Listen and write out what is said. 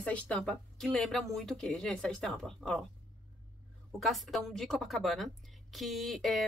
Essa estampa que lembra muito o quê, gente? Essa estampa, ó. O castão de Copacabana, que é.